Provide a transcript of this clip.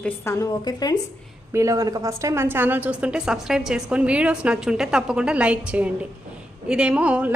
చూపిస్తాను. Okay friends, మీలో కనుక ఫస్ట్ టైం మన ఛానల్ చూస్తుంటే సబ్స్క్రైబ్ చేసుకొని వీడియోస్ నచ్చుంటే తప్పకుండా లైక్ చేయండి. ఇదేమో.